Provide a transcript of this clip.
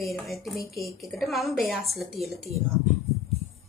පේනවා ඇති මේ කේක් එකට මම බෙයාස්ලා තියලා තියෙනවා.